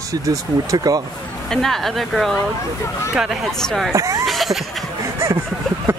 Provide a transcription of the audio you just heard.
She just took off. And that other girl got a head start.